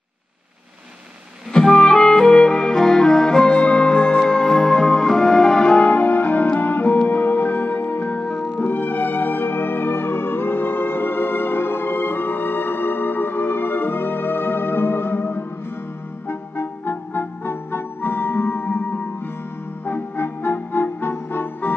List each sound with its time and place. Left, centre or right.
1.5 s music: centre
5.9 s music: left